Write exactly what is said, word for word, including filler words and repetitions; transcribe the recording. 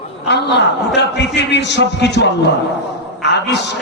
আল্লাহ। গোটা পৃথিবীর সবকিছু আল্লাহ। আবিষ্কার।